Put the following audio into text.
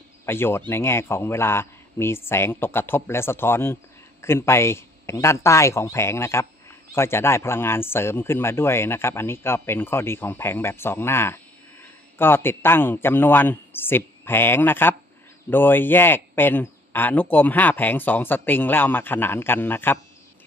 ประโยชน์ในแง่ของเวลามีแสงตกกระทบและสะท้อนขึ้นไปแผงด้านใต้ของแผงนะครับ ก็จะได้พลังงานเสริมขึ้นมาด้วยนะครับ อันนี้ก็เป็นข้อดีของแผงแบบ2หน้า ก็ติดตั้งจำนวน 10 แผงนะครับ โดยแยกเป็นอนุกรม 5 แผง 2 สตริงและเอามาขนานกันนะครับ